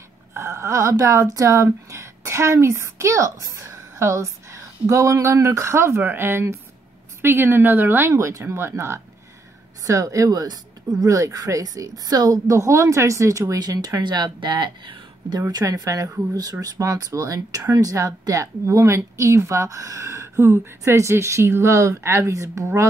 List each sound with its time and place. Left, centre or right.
0.3 s a woman's voice: right
10.4 s a woman's voice: right